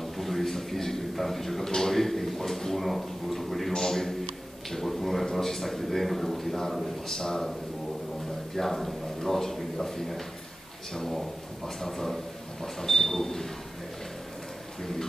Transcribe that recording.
Dal punto di vista fisico in tanti giocatori e in qualcuno, soprattutto quelli nuovi, c'è qualcuno che ancora si sta chiedendo: devo tirare, devo passare, devo andare piano, devo andare veloce, quindi alla fine siamo abbastanza brutti. Quindi.